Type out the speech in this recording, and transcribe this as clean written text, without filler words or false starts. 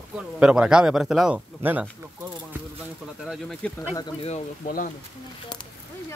Pero para acá, ve para este lado, nena. Los cuervos van a hacer los daños colaterales. Yo me quito, saca mi dedo volando.